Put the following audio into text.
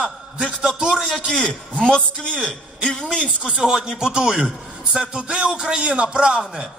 Диктатури, які в Москві і в Мінську сьогодні будують. Це туди Україна прагне.